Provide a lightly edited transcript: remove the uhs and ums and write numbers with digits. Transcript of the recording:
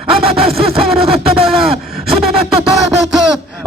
আমাদের সুসংগঠন করতে পারে না, শুধুমাত্র তারাই বলছে।